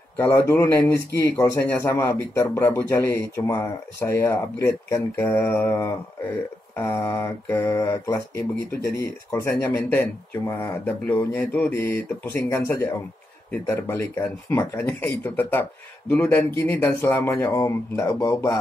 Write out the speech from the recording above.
Kalau dulu Nine Whiskey call sign-nya sama Victor Bravo Charlie, cuma saya upgrade kan ke kelas E begitu, jadi call sign-nya maintain, cuma W-nya itu dipusingkan saja Om, diterbalikan. Makanya itu tetap dulu dan kini dan selamanya Om, ndak ubah-ubah.